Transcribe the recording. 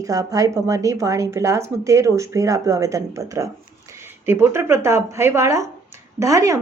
ભીખાભાઈ ભમરની વાણી વિલાસ મુદ્દે રોષભેર આપ્યું આવેદનપત્ર. રિપોર્ટર પ્રતાપભાઈ વાળા, ધારી.